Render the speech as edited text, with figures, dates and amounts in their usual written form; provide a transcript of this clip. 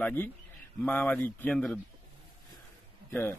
लागि माओवादी केंद्र के।